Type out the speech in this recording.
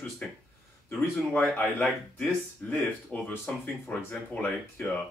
Interesting. The reason why I like this lift over something, for example, like